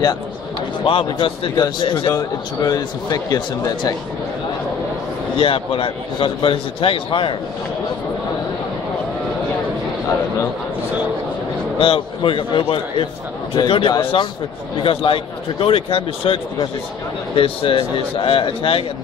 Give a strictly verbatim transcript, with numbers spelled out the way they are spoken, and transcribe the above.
Yeah. Wow, because the, Because the, Trago- Tragoedia's effect gives him the attack. Yeah, but I, because but his attack is higher. I don't know. No, but, but if Tragoedia was Gaius. summoned, because like Tragoedia can't be searched because his his uh, his uh, attack and.